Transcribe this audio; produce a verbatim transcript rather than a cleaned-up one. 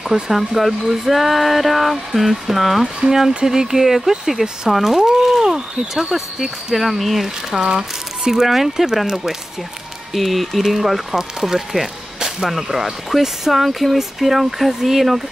Cos'è? Galbusera? Mm, no, niente di che. Questi che sono? Uh, i Choco Sticks della Milka. Sicuramente prendo questi, i, i Ringo al cocco, perché vanno provati. Questo anche mi ispira un casino. Che